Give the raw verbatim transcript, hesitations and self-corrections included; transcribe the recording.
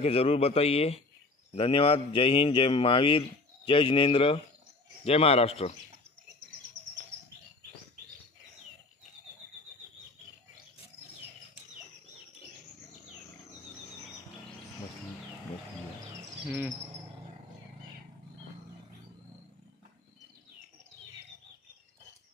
के ज़रूर बताइए। धन्यवाद। जय हिंद, जय महावीर, जय जिनेंद्र, जय महाराष्ट्र। हम्म।